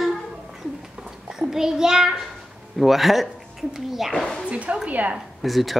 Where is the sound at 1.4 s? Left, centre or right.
Centre.